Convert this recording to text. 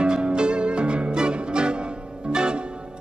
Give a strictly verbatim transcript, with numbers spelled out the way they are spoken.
(no speech)